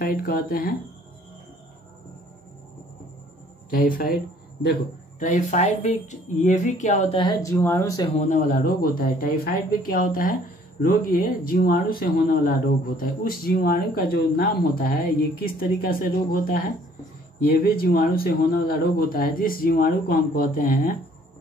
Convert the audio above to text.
कहते हैं। टाइफाइड, देखो टाइफाइड भी, ये भी क्या होता है, जीवाणु से होने वाला रोग होता है। टाइफाइड भी क्या होता है रोग, ये जीवाणु से होने वाला रोग होता है। उस जीवाणु का जो नाम होता है, ये किस तरीका से रोग होता है, ये भी जीवाणु से होने वाला रोग होता है। जिस जीवाणु को हम कहते हैं